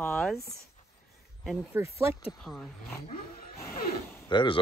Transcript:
Pause and reflect upon. That is